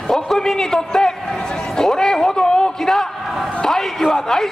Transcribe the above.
国民にとってこれほど大きな大義はない。